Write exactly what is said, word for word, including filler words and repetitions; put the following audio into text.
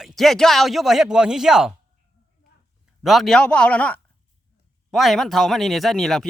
เจ๊จ้อยเอาอยู่บ่เฮ็ดบวกหีเขี้ยว ดอกเดียวบ่เอาแล้วเนาะ บ่ให้มันเฒ่ามันนี่นี่ซะนี่ล่ะ